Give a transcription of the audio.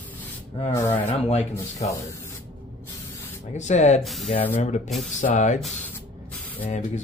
Alright, I'm liking this color. Like I said, you gotta remember to paint the sides. And because